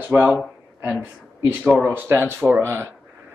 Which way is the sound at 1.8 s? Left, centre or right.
Right.